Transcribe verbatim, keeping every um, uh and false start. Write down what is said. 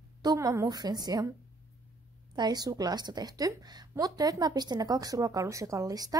Tumma muffinsia. Tai suklaasta tehty. Mutta nyt mä pistin ne kaksi ruokalusikallista.